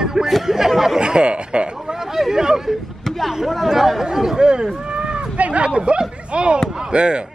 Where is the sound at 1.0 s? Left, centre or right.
Right.